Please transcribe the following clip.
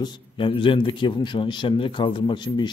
Yani üzerindeki yapılmış olan işlemleri kaldırmak için bir